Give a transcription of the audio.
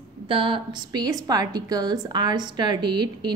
The space particles are studied in